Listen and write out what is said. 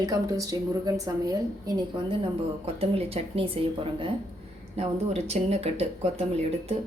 Welcome to Sri Murugan சமையல். இன்றைக்கி வந்து நம்ம கொத்தமல்லி சட்னி செய்ய போகிறோங்க. நான் வந்து ஒரு சின்ன கட்டு கொத்தமல்லி எடுத்து